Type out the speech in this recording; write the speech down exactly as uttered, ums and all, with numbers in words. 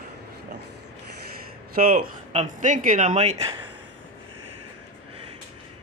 So, so I'm thinking I might.